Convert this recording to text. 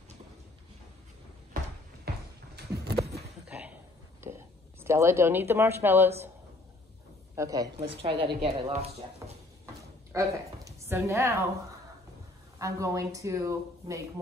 Okay, Stella, don't eat the marshmallows. Okay, let's try that again. I lost you. Okay, so now I'm going to make